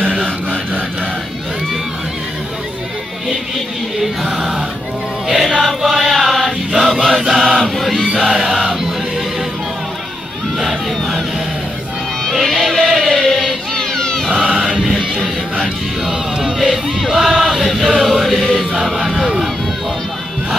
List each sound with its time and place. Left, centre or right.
4.3 s a sound: centre
5.6 s choir: centre
5.9 s chant: centre
8.2 s a sound: centre
12.3 s music: centre
13.1 s chant: centre
13.7 s cat: centre
14.4 s music: right
16.5 s music: centre
17.6 s choir: centre
18.4 s chant: centre